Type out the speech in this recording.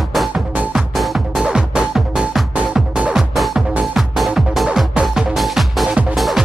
(no speech)